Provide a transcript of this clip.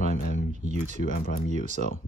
Prime M U2 M prime U. So.